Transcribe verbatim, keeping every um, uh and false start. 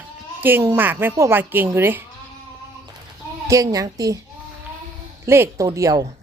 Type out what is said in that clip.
เก่งมากแม่ครัวว่าเก่งอยู่เด้ เก่งหยังตี เลขตัวเดียว